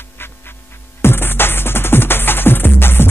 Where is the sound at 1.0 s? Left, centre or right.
Left.